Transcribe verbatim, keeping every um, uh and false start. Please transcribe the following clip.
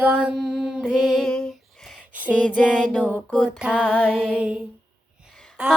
গন্ধে সে যেন কোথায়।